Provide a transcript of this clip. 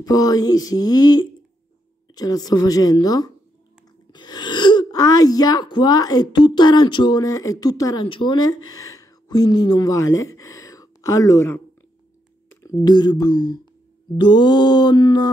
Poi sì, ce la sto facendo. Aia, qua è tutta arancione, è tutta arancione, quindi non vale. Allora, donna.